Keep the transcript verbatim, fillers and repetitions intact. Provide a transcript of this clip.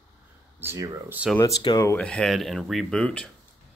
Zero. So let's go ahead and reboot.